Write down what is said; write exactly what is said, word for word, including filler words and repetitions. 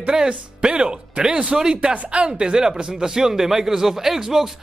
tres. Pero tres horitas antes de la presentación de Microsoft Xbox,